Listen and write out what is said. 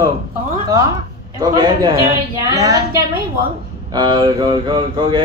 Có. Có. Có ghé chứ hả? Dạ, lên chơi mấy quận. Có ghé.